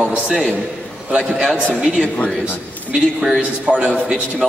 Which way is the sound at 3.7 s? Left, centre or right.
Right.